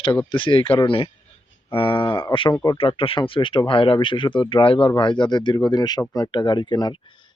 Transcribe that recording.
চেষ্টা করতেছি এই কারণে অসংখ্য ট্রাক্টর সংশ্লিষ্ট ভাইরা, বিশেষত ড্রাইভার ভাই, যাদের দীর্ঘদিনের স্বপ্ন একটা গাড়ি কেনার।